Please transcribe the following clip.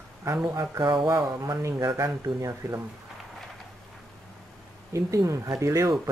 Anu Agrawal meninggalkan dunia film. Intim Hadi Leo.